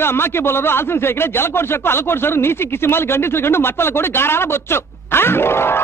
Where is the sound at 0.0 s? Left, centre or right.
Left.